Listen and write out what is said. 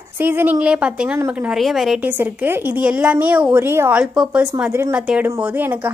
சீசனிங்லேயே பார்த்தீங்கன்னா நமக்கு நிறைய வெரைட்டிஸ் இருக்குது. இது எல்லாமே ஒரே ஆல் பர்பஸ் மாதிரி நான் தேடும்போது எனக்கு.